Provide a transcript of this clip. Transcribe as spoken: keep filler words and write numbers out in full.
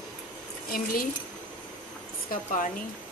इमली, इसका पानी।